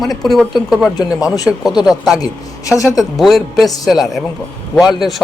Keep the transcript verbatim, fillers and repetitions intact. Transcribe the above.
মানে পরিবর্তন করবার জন্য মানুষের কতটা তাগিদ, সাথে সাথে বইয়ের বেস্ট সেলার এবং ওয়ার্ল্ডের।